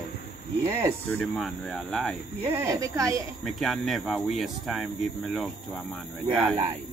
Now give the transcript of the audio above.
Yes. To the man we alive. Yeah. Yeah, because me can never waste time give me love to a man we die. Alive.